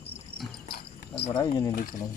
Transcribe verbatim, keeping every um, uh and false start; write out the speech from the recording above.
บ่ได้อยู่นี่ลึกเลย